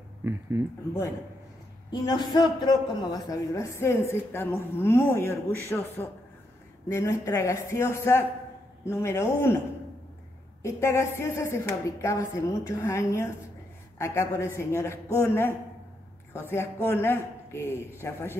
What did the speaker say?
Bueno, y nosotros como basavilbasenses estamos muy orgullosos de nuestra gaseosa número 1. Esta gaseosa se fabricaba hace muchos años acá por el señor Ascona, José Ascona, que ya falleció.